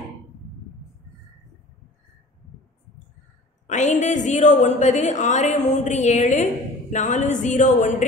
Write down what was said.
509637401.